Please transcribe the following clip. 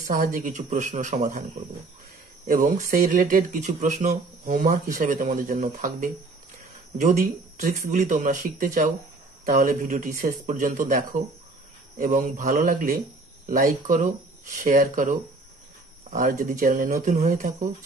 সাহায্যে কিছু প্রশ্ন সমাধান করব এবং সেই রিলেটেড কিছু প্রশ্ন হোমওয়ার্ক হিসাবে তোমাদের জন্য থাকবে। যদি ট্রিক্সগুলি তোমরা শিখতে চাও তাহলে ভিডিওটি শেষ পর্যন্ত দেখো এবং ভালো লাগলে লাইক করো, শেয়ার করো, আর যদি চ্যানেলে নতুন হয়ে থাকো।